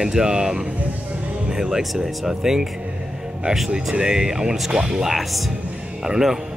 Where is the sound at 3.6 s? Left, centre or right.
Right.